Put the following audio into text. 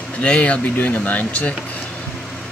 Today I'll be doing a mind trick.